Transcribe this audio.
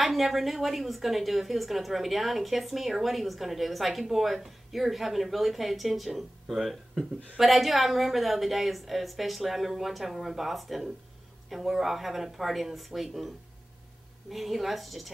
I never knew what he was going to do, if he was going to throw me down and kiss me or what he was going to do. It's like, you boy, you're having to really pay attention. Right. But I remember, though, the days, especially, I remember one time we were in Boston and we were all having a party in the suite, and, man, he loves to just